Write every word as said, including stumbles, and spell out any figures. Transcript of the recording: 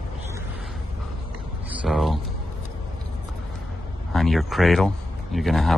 So on your cradle, you're gonna have